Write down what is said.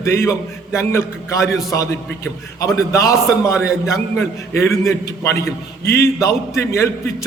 ദൈവം ഞങ്ങൾക്ക് കാര്യം സാധിപ്പിക്കും. അവന്റെ ദാസന്മാരെ ഞങ്ങൾ എഴുന്നേറ്റ് പണിയും. ഈ ദൗത്യം ഏൽപ്പിച്ച.